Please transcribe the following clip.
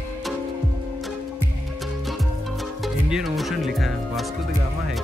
Indian ocean लिखा है, Vasco da Gama है।